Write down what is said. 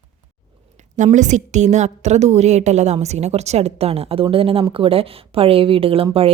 നമ്മൾ സിറ്റിയിൽ നിന്ന് അത്ര ദൂരെയായിട്ടല്ല താമസിക്കുന്നത്, കുറച്ച് അടുത്താണ്. അതുകൊണ്ട് തന്നെ നമുക്കിവിടെ പഴയ വീടുകളും പഴയ